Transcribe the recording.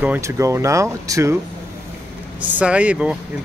Going to go now to Sarajevo in